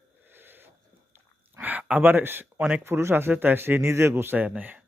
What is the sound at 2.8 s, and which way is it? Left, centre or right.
Speech, right.